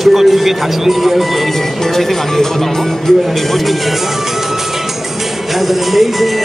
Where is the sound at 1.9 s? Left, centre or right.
Centre.